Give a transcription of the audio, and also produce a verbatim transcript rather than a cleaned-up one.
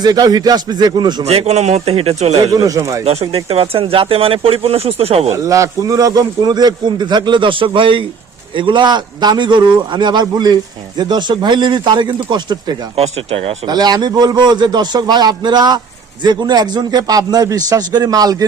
এটাও হিটে আসবে যে কোনো সময়, যে কোনো মুহূর্তে হিটে চলে আসবে। যে কোনো সময়। দর্শক দেখতে পাচ্ছেন, যাতে মানে পরিপূর্ণ সুস্থ সবল। আল্লাহ, কোন রকম কোনো দিকে কমতি থাকলে দর্শক ভাই, এগুলা দামি গরু, আমি আবার বলি যে দর্শক ভাই নিবি তারে কিন্তু কষ্টের টাকা। কষ্টের টাকা আসলে। তাহলে আমি বলবো যে দর্শক ভাই, আপনারা যে কোনো একজনকে পাবনায় বিশ্বাস করে মাল।